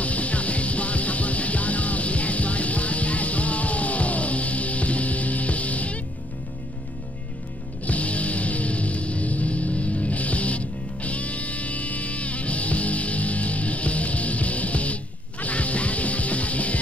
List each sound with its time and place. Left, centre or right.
0.0 s music: left
7.8 s music: left